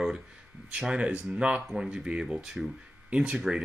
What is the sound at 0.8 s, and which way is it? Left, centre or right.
Speech, centre.